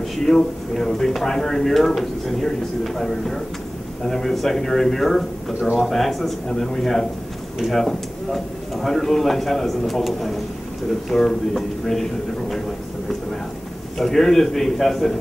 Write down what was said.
A shield, we have a big primary mirror, which is in here. You see the primary mirror. And then we have a secondary mirror, but they're off axis. And then we have 100 little antennas in the focal plane that absorb the radiation at different wavelengths to make the map. So here it is being tested.